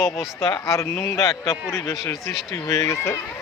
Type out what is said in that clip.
অবস্থা আর নোংরা একটা পরিবেশের সৃষ্টি হয়ে গেছে।